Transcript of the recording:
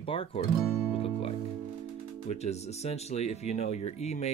Barchord would look like, which is essentially, if you know your E